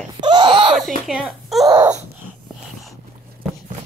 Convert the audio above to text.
Yeah, 14 count.